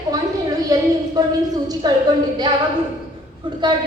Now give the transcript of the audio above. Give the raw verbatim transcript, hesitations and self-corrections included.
Point ಹೇಳು, ಎಲ್ಲಿ ನಿಂತ್ಕೊಂಡು ನೀನು ಸೂಜಿ ಕಳ್ಕೊಂಡಿದ್ದೆ, ಅವಾಗ ಹುಡ್ ಹುಡ್ಕಾಡ್.